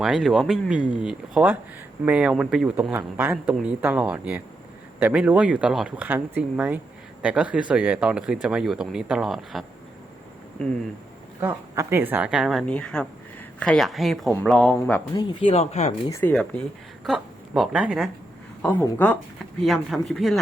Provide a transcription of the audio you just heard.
ไหมหรือว่าไม่มี เพราะว่าแมวมันไปอยู่ตรงหลังบ้านตรงนี้ตลอดไง แต่ไม่รู้ว่าอยู่ตลอดทุกครั้งจริงไหม แต่ก็คือส่วนใหญ่ตอนกลางคืนจะมาอยู่ตรงนี้ตลอดครับ ก็อัปเดตสถานการณ์วันนี้ครับ ใครอยากให้ผมลองแบบเฮ้ยพี่ลองทำแบบนี้สิแบบนี้ ก็บอกได้นะ เพราะผมก็พยายามทำคลิปให้